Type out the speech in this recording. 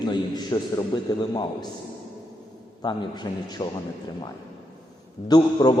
Їм щось робити в Емаусі. Там їх вже нічого не тримає. Дух.